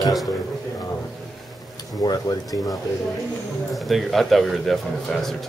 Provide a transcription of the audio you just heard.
Faster, more athletic team out there. I thought we were definitely the faster team.